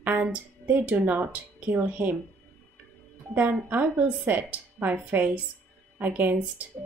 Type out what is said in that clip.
and they do not kill him, then I will set my face against